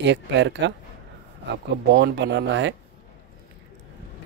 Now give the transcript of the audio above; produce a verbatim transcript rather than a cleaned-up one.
एक पैर का आपका बॉन बनाना है।